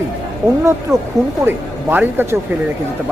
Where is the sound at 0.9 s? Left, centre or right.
Right.